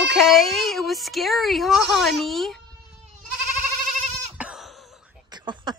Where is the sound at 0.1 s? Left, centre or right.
Centre.